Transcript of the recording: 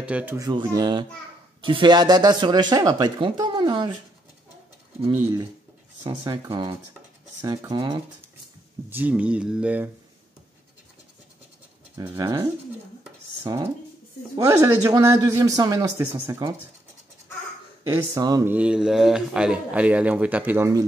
Toujours rien. Tu fais adada sur le chat, il va pas être content, mon ange. 1000, 150, 50, 10 000, 20, 100. Ouais, j'allais dire on a un deuxième 100, mais non, c'était 150. Et 100 000. Allez, allez, allez, on veut taper dans le 1000.